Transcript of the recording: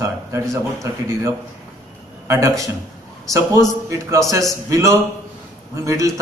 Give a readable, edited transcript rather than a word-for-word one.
Third, that is about 30 degree of adduction. Suppose it crosses below middle